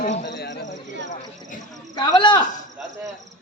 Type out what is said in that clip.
கவலா.